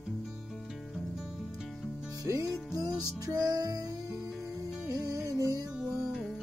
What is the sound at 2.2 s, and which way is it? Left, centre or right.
Music, right.